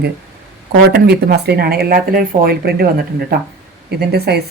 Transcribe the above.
Cotton വിത്ത് muslin ആണ്. എല്ലാത്തിലും ഒരു ഫോയിൽ പ്രിന്റ് വന്നിട്ടുണ്ട് കേട്ടോ. ഇതിന്റെ സൈസ്.